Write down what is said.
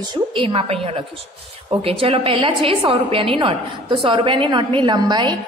એ માપ અહીંયા લખીશું. ઓકે, ચલો, પહેલા છે 100 રૂપિયાની નોટ. તો 100 રૂપિયાની નોટની લંબાઈ.